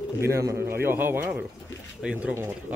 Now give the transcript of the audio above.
Vine, me la había bajado para acá, pero ahí entró con otra.